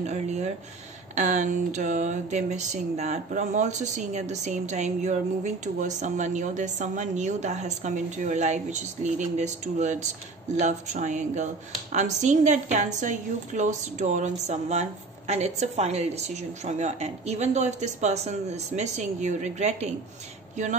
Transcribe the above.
Earlier, and they're missing that. But I'm also seeing at the same time you're moving towards someone new. There's someone new that has come into your life, which is leading this towards love triangle. I'm seeing that, Cancer, you closed the door on someone, and it's a final decision from your end. Even though if this person is missing you, regretting, you're not.